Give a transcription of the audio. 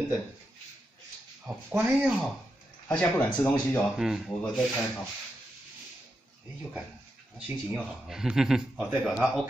等，好乖哦。他现在不敢吃东西哦。我再猜哈。哎，又敢了，心情又好了，哦，代表他 OK。